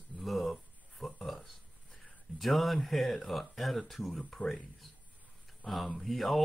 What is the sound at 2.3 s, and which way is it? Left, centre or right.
Speech, centre.